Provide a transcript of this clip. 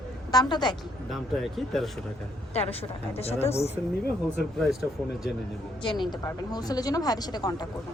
দামটা তো একই। দামটা একই, 1300 টাকা। 1300 টাকা। এটার সাথে যারা হোলসেল নিবে, হোলসেল প্রাইসটা ফোনে জেনে নেবে। জেনে নিতে পারবেন। হোলসেলের জন্য ভাইদের সাথে কন্ট্যাক্ট করবেন।